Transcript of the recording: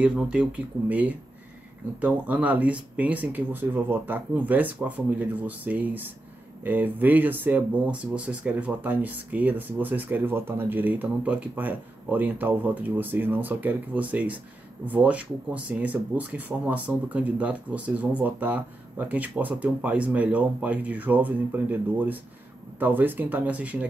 Não ter o que comer. Então analise, pense em quem vocês vão votar, converse com a família de vocês, veja se é bom, se vocês querem votar na esquerda, se vocês querem votar na direita. Não estou aqui para orientar o voto de vocês, não. Só quero que vocês votem com consciência, busquem informação do candidato que vocês vão votar, para que a gente possa ter um país melhor, um país de jovens empreendedores. Talvez quem está me assistindo